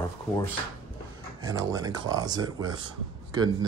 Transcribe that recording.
Of course, and a linen closet with good.